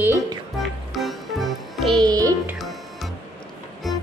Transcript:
8, 8.